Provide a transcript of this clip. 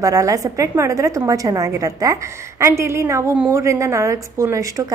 ಬರಲ್ಲ. ಸಪ್ರೇಟ್ ಮಾಡಿದ್ರೆ ತುಂಬ ಚೆನ್ನಾಗಿರುತ್ತೆ. ಆ್ಯಂಡ್ ಇಲ್ಲಿ ನಾವು 3ರಿಂದ 4 ಸ್ಪೂನಷ್ಟು.